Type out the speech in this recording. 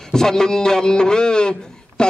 Fa noho ny amin'ny hoe.